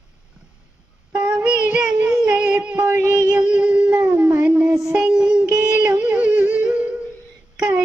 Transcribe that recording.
പവിഴങ്ങൾ പൊഴിയുന്ന മനസ്സെങ്കിലും.